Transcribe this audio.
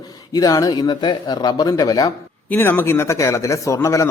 ഇതാണ് ഇന്നത്തെ റബ്ബറിന്റെ വില. ഇനി നമുക്ക് ഇന്നത്തെ കേരളത്തിലെ സ്വർണ്ണവില.